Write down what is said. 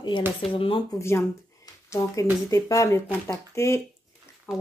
Et il y a l'assaisonnement pour viande. Donc, n'hésitez pas à me contacter.